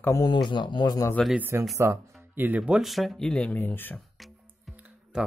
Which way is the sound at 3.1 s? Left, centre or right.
Centre.